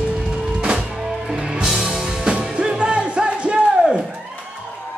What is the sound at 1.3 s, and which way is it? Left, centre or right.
Music, right.